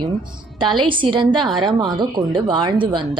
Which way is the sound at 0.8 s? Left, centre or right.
Right.